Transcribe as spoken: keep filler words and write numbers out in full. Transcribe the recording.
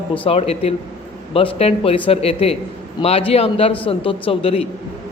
भुसावळ येथील बसस्टँड परिसर येथे माजी आमदार संतोष चौधरी.